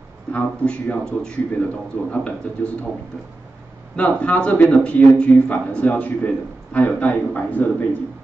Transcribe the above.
它不需要做去背的动作，它本身就是透明的。那它这边的 PNG 反而是要去背的，它有带一个白色的背景。